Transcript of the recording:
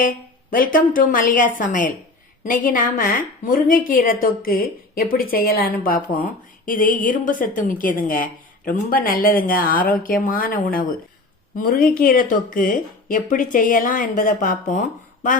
Welcome to Mallika சமையல். இன்னைக்கு நாம் முருங்கைக்கீரை தொக்கு எப்படி செய்யலான்னு பார்ப்போம். இது இரும்பு சத்து மிக்கதுங்க, ரொம்ப நல்லதுங்க, ஆரோக்கியமான உணவு. முருங்கைக்கீரை தொக்கு எப்படி செய்யலாம் என்பதை பார்ப்போம்.